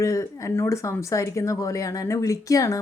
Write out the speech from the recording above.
എന്നോട് സംസാരിക്കുന്ന പോലെയാണ്, എന്നെ വിളിക്കുകയാണ്.